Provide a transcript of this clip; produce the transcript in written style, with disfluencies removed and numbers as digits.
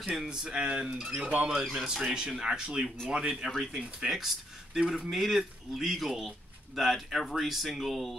And the Obama administration actually wanted everything fixed, they would have made it legal that every single